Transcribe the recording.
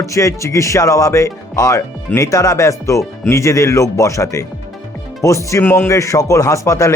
চিকিৎসার অভাবে, আর নেতারা ব্যস্ত নিজেদের লোক বসাতে। পশ্চিমবঙ্গের সকল হাসপাতালে।